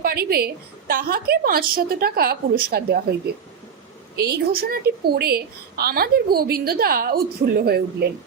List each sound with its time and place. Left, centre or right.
0.0 s a woman's voice: right
4.2 s a woman's voice: right